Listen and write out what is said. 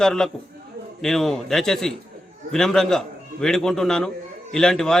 అధికారులకు నేను దయచేసి వినమ్రంగా వేడుకుంటున్నాను. ఇలాంటి వారి.